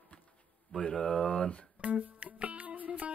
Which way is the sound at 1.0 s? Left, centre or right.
Left.